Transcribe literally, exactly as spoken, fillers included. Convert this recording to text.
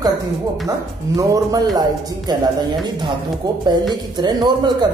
करते हैं वो अपना नॉर्मलाइजिंग कहलाता है, यानी धातु को पहले की तरह नॉर्मल कर।